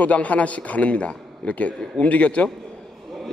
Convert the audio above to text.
초당 하나씩 가늡니다. 이렇게 움직였죠?